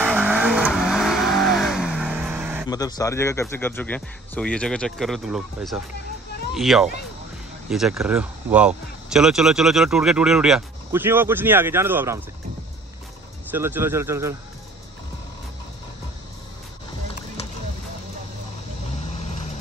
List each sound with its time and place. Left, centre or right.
0.0 s vehicle: centre
2.7 s speech: centre
13.5 s speech: centre
18.9 s vehicle: left